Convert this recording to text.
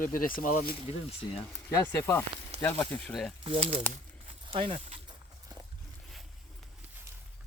Bir resim alabilir misin ya? Gel Sefa. Gel bakayım şuraya. Yomra. Aynen.